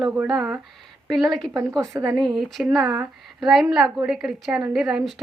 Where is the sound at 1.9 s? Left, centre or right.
Right.